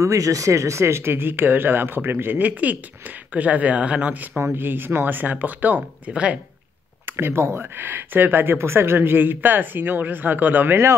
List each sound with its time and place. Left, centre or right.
0.0 s speech: right
2.4 s speech: right
4.6 s speech: right
7.1 s speech: right